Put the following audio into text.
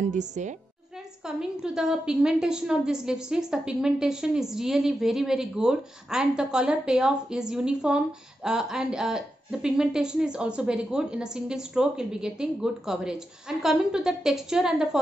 This shade. Friends, coming to the pigmentation of these lipsticks, the pigmentation is really very, very good, and the color payoff is uniform, and the pigmentation is also very good. In a single stroke, you'll be getting good coverage. And coming to the texture and the